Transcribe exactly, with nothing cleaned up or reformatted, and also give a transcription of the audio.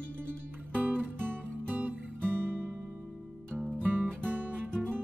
(no speech)